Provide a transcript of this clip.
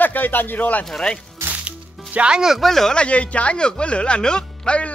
Cây Tanjiro làng Thờ Ren. Trái ngược với lửa là gì? Trái ngược với lửa là nước. Đây.